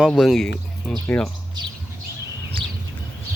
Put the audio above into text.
มาเบิ่งอีกพี่น้อง